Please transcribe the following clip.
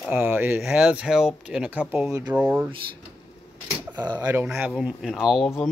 It has helped in a couple of the drawers. I don't have them in all of them.